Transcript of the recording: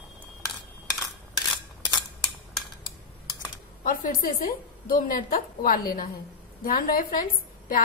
और फिर से इसे 2 मिनट तक उबाल लेना है। ध्यान रहे फ्रेंड्स, प्याज।